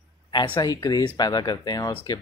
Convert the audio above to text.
ऐसा ही क्रेज़ पैदा करते हैं और उसके।